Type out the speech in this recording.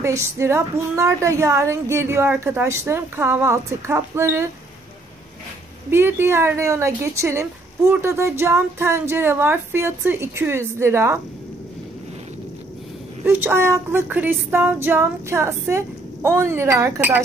5 lira. Bunlar da yarın geliyor arkadaşlarım. Kahvaltı kapları. Bir diğer reyona geçelim. Burada da cam tencere var. Fiyatı 200 lira. 3 ayaklı kristal cam kase 10 lira arkadaşlar.